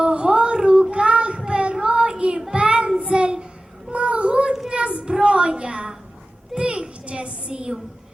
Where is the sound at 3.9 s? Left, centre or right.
Right.